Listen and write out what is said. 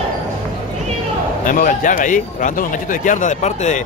Vemos al Jack ahí, trabajando con el ganchito de izquierda de parte de